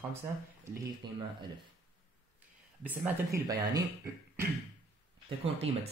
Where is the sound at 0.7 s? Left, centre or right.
Centre.